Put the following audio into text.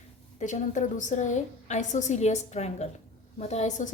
त्याच्यानंतर दुसरं आहे आयसोसिलियस ट्रायंगल. मग आता.